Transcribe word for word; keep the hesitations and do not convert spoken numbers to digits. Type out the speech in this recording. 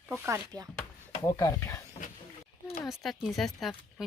Po karpia. Po karpia. No, ostatni zestaw.